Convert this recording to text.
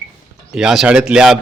या शाळेत लॅब.